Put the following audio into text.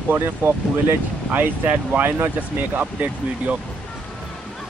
Korean folk village. I said why not just make an update video.